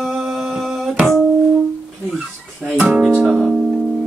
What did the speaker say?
Please play your guitar.